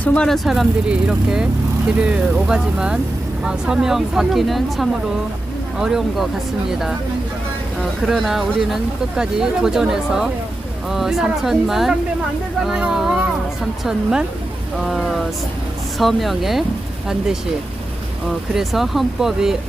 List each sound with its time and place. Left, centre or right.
0.0 s speech: centre
0.3 s speech: centre
18.3 s speech: centre